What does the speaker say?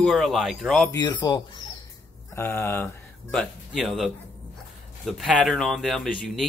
Are alike. They're all beautiful, but you know, the pattern on them is unique.